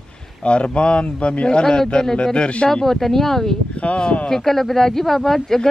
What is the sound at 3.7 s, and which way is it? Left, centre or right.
Speech, left.